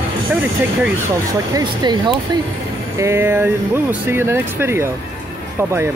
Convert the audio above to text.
Everybody take care of yourselves, okay? Stay healthy, and we will see you in the next video. Bye-bye, everybody.